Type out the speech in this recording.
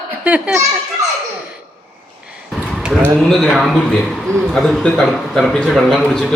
ഒരു 3 ഗ്രാമ്പില്ലേ, അതിട്ട് തിളപ്പിച്ച വെള്ളം കുടിച്ചിട്ട്.